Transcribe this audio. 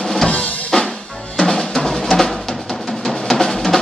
(no speech)